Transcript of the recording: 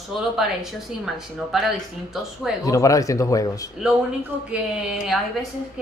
Solo para Age of Sigmar, sino para distintos juegos. Sino para distintos juegos. Lo único que hay veces que